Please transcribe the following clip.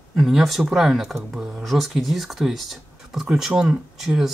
У меня все правильно, как бы жесткий диск, то есть подключен через